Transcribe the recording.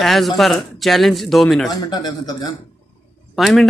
As per challenge 2 minute. 5 منٹاں ٹائم سنتا جان۔ 5 منٹ۔